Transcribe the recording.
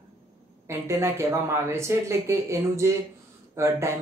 antenna કહેવામાં આવે છે, એટલે કે એનું જે